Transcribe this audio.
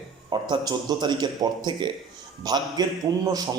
অর্থাৎ 14 তারিখের পর থেকে ভাগ্যের পূর্ণ।